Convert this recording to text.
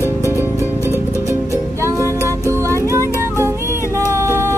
Janganlah tuan nyonya menghina.